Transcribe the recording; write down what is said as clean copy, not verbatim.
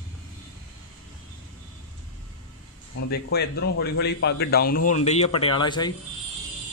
ہن دیکھو، ادھروں ہولی ہولی پگ ڈاؤن ہون ڈئی آ پٹیالہ شاہی۔